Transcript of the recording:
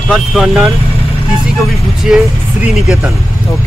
First corner, किसी को भी पूछिए श्री निकेतन।